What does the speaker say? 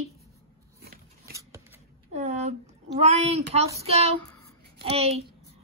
Ryan Kelsko, a